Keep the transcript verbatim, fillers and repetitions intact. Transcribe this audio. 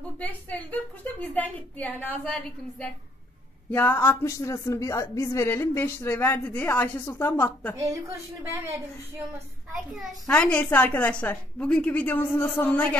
Bu beş lira elli dört kuruş da bizden gitti yani Azar ikimizden. Ya altmış lirasını biz verelim, beş lirayı verdi diye Ayşe Sultan battı. elli kuruşunu ben verdim, bir şey olmaz. Arkadaşlar. Her neyse arkadaşlar, bugünkü videomuzun da sonuna geldik.